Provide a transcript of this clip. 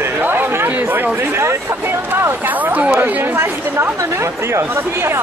Какие сторожи. Matthias.